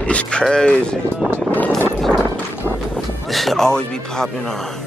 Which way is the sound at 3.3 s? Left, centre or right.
Centre.